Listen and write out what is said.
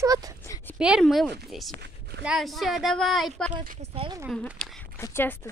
Вот, теперь мы вот здесь. Да, все, давай. Поставила. Угу. Сейчас тут.